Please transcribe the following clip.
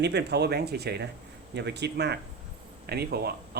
นี่เป็น power bank เฉยๆนะ อย่าไปคิดมาก อันนี้ผมเอา